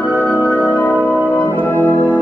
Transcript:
(no speech)